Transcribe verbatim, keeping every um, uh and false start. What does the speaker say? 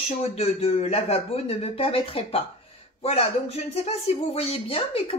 Chaude de lavabo ne me permettrait pas. Voilà, donc je ne sais pas si vous voyez bien, mais quand